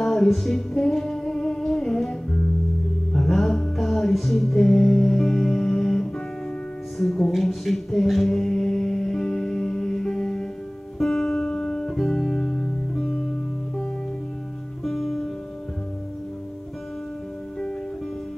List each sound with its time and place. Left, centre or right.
0.0 s music: centre
7.0 s mantra: centre
11.0 s music: centre
14.8 s music: centre